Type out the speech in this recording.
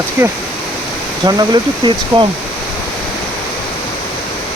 আজকে ঝর্ণাগুলো একটু তেজ কম।